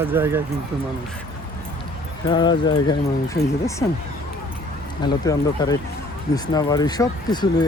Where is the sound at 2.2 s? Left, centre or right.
Centre.